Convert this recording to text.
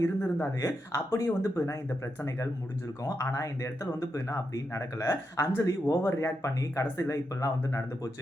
இருந்திருந்தாலே அப்படியே வந்து பார்த்தீங்கன்னா இந்த பிரச்சனைகள் முடிஞ்சிருக்கும். ஆனா இந்த இடத்துல வந்து பார்த்தீங்கன்னா அப்படி நடக்கல. அஞ்சலி ஓவர் ரியாக்ட் பண்ணி கடைசியில இப்படிலாம் வந்து நடந்து போச்சு.